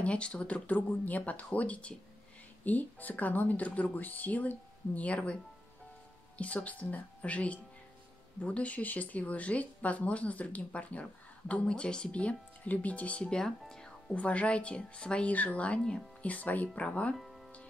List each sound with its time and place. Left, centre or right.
0.0 s speech: left
0.7 s speech: left
2.6 s speech: left
13.3 s music: centre
14.1 s a woman's voice: left
15.2 s speech: left
17.2 s music: centre